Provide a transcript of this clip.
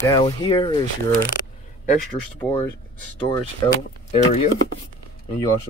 Down here is your extra storage area, and you also